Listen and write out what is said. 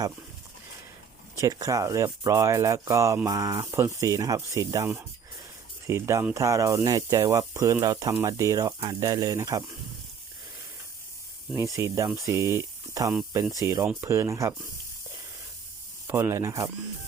ครับ เช็ดคราบเรียบร้อยแล้วก็มาพ่นสีนะครับ สีดำ สีดำถ้าเราแน่ใจว่าพื้นเราทำมาดีเราอาจได้เลยนะครับ นี่สีดำสีทำเป็นสีรองพื้นนะครับ พ่นเลยนะครับ